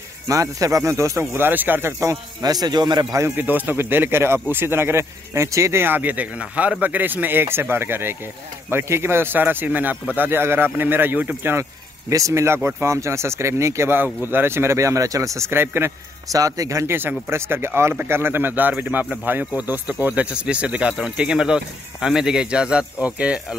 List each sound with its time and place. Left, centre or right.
0.3 s speech: right
1.3 s speech: right
2.4 s a man's voice: right
3.1 s speech: right
3.3 s speech: right
5.9 s a man's voice: right
12.1 s speech: right
16.3 s a man's voice: right
16.8 s a man's voice: right
20.2 s speech: centre